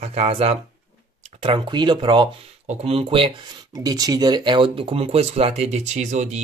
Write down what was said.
A casa tranquillo, però ho comunque, scusate, deciso di